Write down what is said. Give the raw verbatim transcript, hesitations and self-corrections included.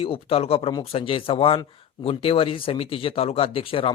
उपतालुका प्रमुख संजय चव्हाण, गुंटेवारी समितीचे तालुका अध्यक्ष राम.